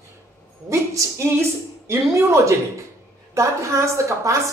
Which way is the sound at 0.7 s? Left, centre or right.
Right.